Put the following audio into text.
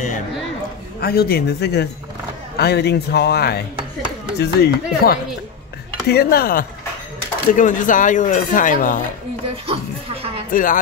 阿优点的这个，阿优一定超爱，就是鱼哇！天哪，这根本就是阿优的菜嘛！鱼的套餐。这个阿。